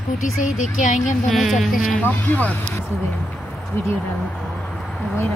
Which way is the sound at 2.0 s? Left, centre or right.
Left.